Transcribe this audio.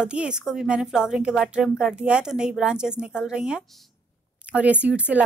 होती है। इसको भी मैंने फ्लावरिंग के बाद ट्रिम कर दिया है, तो नई ब्रांचेस निकल रही हैं और ये सीड से।